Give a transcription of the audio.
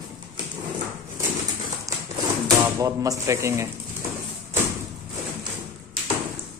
वाह, बहुत मस्त पैकिंग है।